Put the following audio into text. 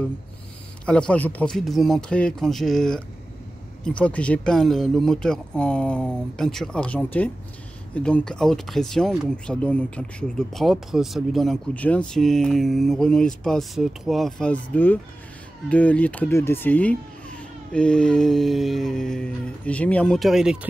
À la fois, je profite de vous montrer une fois que j'ai peint le moteur en peinture argentée, et donc à haute pression, donc ça donne quelque chose de propre, ça lui donne un coup de jeune. C'est une Renault Espace 3 phase 2, 2 litres 2 DCI, et j'ai mis un moteur électrique.